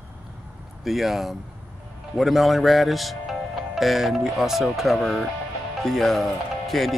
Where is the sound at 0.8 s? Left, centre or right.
Centre.